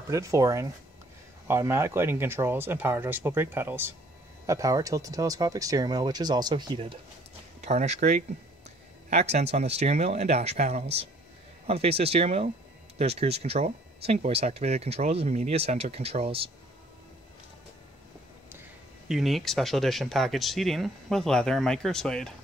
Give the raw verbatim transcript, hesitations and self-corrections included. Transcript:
Carpeted flooring, automatic lighting controls, and power adjustable brake pedals. A power tilt and telescopic steering wheel, which is also heated. Tarnished gray accents on the steering wheel and dash panels. On the face of the steering wheel, there's cruise control, sync voice activated controls, and media center controls. Unique special edition package seating with leather and micro suede.